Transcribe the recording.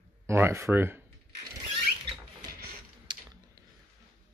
Right through.